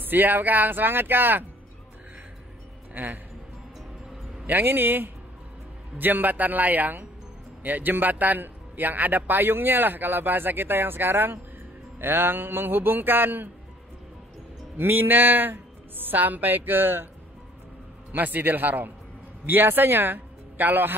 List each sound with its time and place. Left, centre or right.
0.0 s a man's voice: right
2.9 s speech: right
4.5 s a man's voice: right
14.8 s speech: right
18.1 s a man's voice: right